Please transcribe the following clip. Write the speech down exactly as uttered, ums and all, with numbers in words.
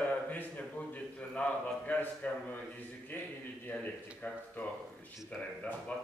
Песня будет на латгальском языке или диалекте, как кто считает, да?